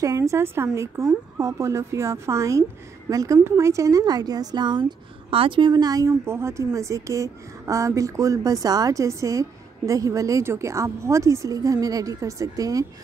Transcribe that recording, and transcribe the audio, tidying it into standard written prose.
Friends, अस्सलाम वालेकुम। Hope all of you are fine. Welcome to my channel Ideas Lounge. आज मैं बनाई हूँ बहुत ही मज़े के बिल्कुल बाज़ार जैसे दही वले, जो कि आप बहुत ईज़िली घर में रेडी कर सकते हैं।